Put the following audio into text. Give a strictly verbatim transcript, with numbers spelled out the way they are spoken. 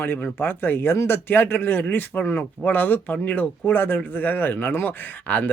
வாலிபன் படத்தை எந்த தியேட்டர்லையும் ரிலீஸ் பண்ண கூடாது, பண்ணிடக்கூடாதுன்றதுக்காக என்னென்னமோ அந்த.